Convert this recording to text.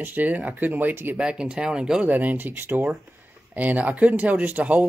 Interested in. I couldn't wait to get back in town and go to that antique store. And I couldn't tell just a whole